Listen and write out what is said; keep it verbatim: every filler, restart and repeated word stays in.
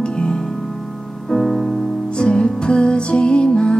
슬프지만.